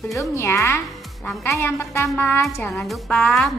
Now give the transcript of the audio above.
Sebelumnya, langkah yang pertama, jangan lupa